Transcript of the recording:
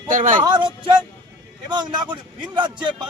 প্রত্যাহার হচ্ছে এবং নাগরিক ভিন রাজ্যে।